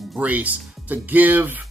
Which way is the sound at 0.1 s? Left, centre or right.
Right.